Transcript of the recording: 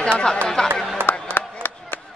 Stay on top, stay on top.